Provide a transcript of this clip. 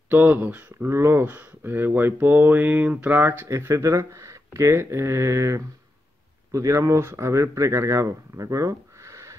Todos los waypoint, tracks, etcétera, que pudiéramos haber precargado, ¿de acuerdo?